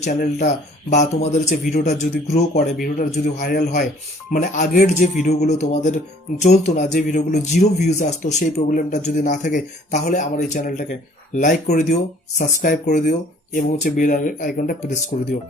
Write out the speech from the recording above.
চ্যানেলটা বা তোমাদের হচ্ছে ভিডিওটা যদি গ্রো করে, ভিডিওটা যদি ভাইরাল হয়, মানে আগের যে ভিডিওগুলো তোমাদের চলতো না, যে ভিডিওগুলো জিরো ভিউজ আসতো, সেই প্রবলেমটা যদি না থাকে, তাহলে আমার এই চ্যানেলটাকে লাইক করে দিও, সাবস্ক্রাইব করে দিও এবং হচ্ছে বেল আইকনটা প্রেস করে দিও।